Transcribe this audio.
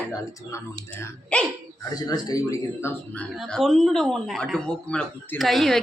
அழிச்சுக்கலான்னு வந்தேன். ஏய். அடிச்சு அடிச்சு கை வலிக்குதுன்னு தான் சொன்னாங்க. கொன்னுடும் உன்னை. மட்டும் மூக்கு மேலே குத்தி. கை.